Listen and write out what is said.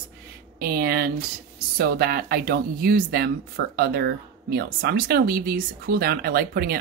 and so that I don't use them for other meals. So I'm just going to leave these cool down. I like putting it